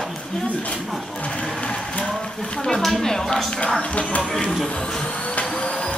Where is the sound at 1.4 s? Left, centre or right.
Left.